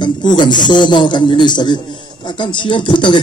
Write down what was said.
Kan pu kan sawm a, kan minister hi kan chhiar phawt ang e.